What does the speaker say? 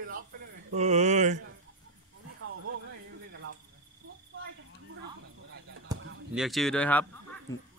เอ้ย เรียกชื่อด้วยครับ